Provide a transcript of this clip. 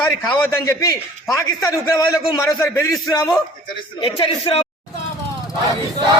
కావద్దని చెప్పి పాకిస్తాన్ ఉగ్రవాదులకు మరోసారి బెదిరిస్తున్నాము, హెచ్చరిస్తున్నాము.